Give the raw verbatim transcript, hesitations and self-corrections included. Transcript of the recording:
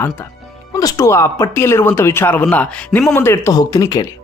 ಅಂತ. ಒಂದಷ್ಟು ಆ ಪಟ್ಟಿಯಲ್ಲಿರುವಂಥ ವಿಚಾರವನ್ನ ನಿಮ್ಮ ಮುಂದೆ ಇಡ್ತಾ ಹೋಗ್ತೀನಿ, ಕೇಳಿ.